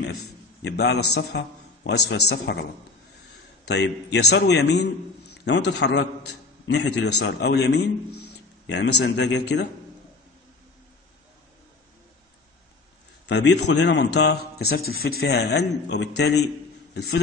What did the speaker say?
F، يبقى أعلى الصفحة واسفل الصفحة غلط. طيب يسار ويمين، لو انت اتحركت ناحية اليسار أو اليمين، يعني مثلا ده جه كده، فبيدخل هنا منطقة كثافة الفيض فيها أقل، وبالتالي الفيض.